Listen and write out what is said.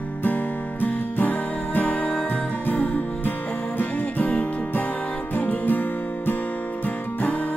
ああ、ため息ばかり。